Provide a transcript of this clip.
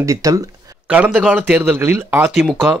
சந்தித்தல். கடந்த கால தேர்தல்களில் அதிமுக.